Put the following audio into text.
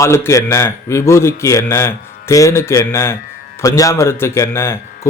பாலுக்கு என்ன, விபூதிக்கு என்ன, தேனுக்கு என்ன, பஞ்சாமிரத்துக்கு என்ன,